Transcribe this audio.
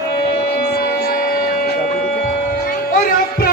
अरे.